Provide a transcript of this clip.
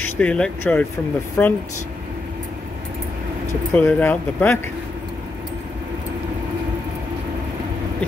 The electrode from the front to pull it out the back.